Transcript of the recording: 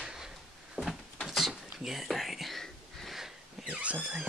Let's see what I can get. Alright. Get something.